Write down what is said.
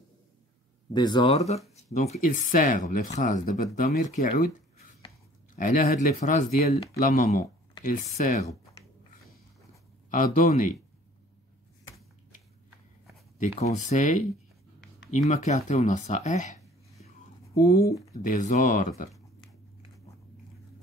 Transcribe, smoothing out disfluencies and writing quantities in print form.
Des ordres. Donc ils servent les phrases. دابا الضمير كيعود على هاد les phrases ديال la maman. Ils servent à donner des conseils، اما كيعطيو نصائح، ou des ordres.